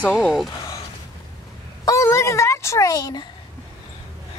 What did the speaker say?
Old. Oh, look at that train.